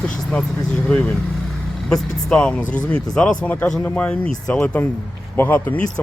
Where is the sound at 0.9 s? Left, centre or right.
Centre.